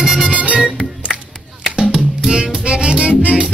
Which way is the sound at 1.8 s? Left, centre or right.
Right.